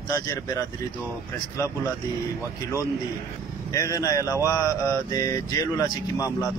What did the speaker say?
تاجر برادری دو، پریس کلب ولا دی، وکیلون دی، هغه نه علاوه د جیل ولا چې کی معاملات.